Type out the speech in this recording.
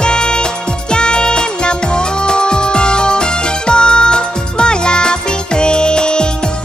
Đây cho em nằm ngủ. Bố, bố là phi thuyền.